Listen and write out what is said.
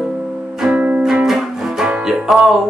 You're